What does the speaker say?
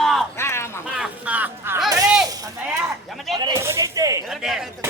ஆமா. மகனே, யமதேவத்தை. எதற்காக அழைத்தது?